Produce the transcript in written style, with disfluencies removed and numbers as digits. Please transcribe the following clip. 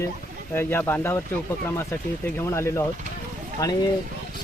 या बांधावरच्या उपक्रमासाठी ते घेऊन आलेलो आहोत आणि.